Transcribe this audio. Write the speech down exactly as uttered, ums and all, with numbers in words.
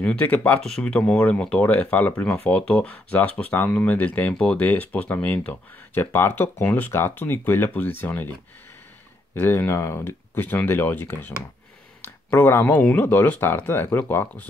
Inutile che parto subito a muovere il motore e fare la prima foto già spostandomi del tempo di spostamento, cioè parto con lo scatto di quella posizione lì. È una questione di logica, insomma. Programma uno, do lo start, eccolo qua.